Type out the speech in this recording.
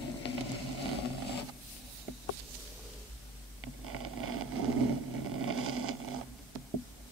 (no speech)